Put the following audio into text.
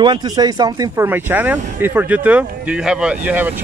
You want to say something for my channel? It's for YouTube. Do you have a